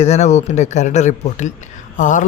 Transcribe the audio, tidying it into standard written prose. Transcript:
വകുപ്പിന്റെ കരട് റിപ്പോർട്ടിൽ 6.